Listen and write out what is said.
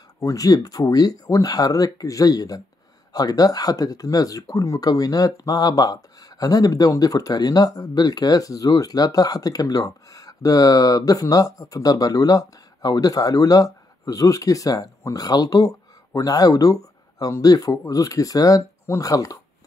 ونجيب fouet ونحرك جيدا هكذا حتى تتمازج كل المكونات مع بعض. هنا نبداو نضيفو الفرينة بالكاس زوج ثلاثة حتى نكملوهم. ضفنا في الضربة الأولى أو الدفعة الأولى زوج كيسان ونخلطو، ونعاودو نضيفو زوج كيسان ونخلطو.